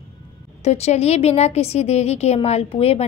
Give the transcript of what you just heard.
तो चलिए बिना किसी देरी के मालपुए।